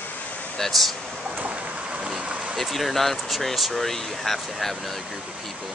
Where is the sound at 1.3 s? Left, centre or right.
Right.